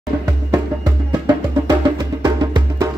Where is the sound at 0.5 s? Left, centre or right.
Right.